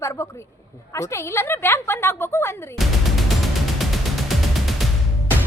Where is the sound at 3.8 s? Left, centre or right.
Centre.